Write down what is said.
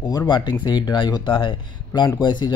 Over watering से ही dry होता है। प्लांट को ऐसी।